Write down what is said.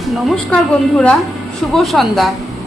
নমস্কার বন্ধুরা, শুভ সন্ধ্যা।